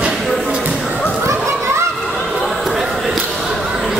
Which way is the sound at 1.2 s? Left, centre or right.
Right.